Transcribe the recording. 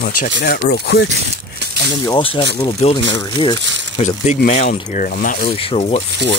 I'll check it out real quick. And then you also have a little building over here. There's a big mound here, and I'm not really sure what for.